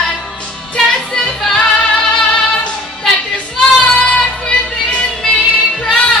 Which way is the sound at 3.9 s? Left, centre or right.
Left.